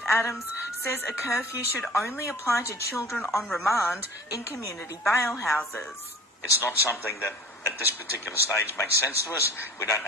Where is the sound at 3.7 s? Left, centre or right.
Left.